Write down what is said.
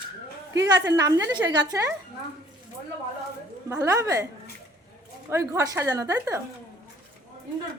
কি গাছের নাম জানিস? এই গাছে ভালো হবে, ওই ঘর সাজানো, তাই তো?